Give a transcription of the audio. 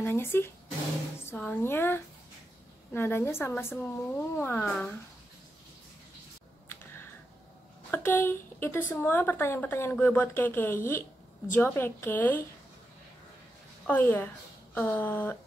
Nanya sih, soalnya nadanya sama semua. Oke, itu semua pertanyaan-pertanyaan gue buat Kekeyi. Jawab ya, Kay. Oh iya,